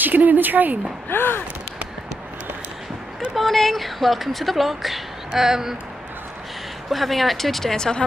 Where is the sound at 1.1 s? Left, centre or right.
Left.